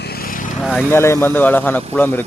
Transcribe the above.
அங்காலயம் வந்து அழகான குளம் இருக்கு.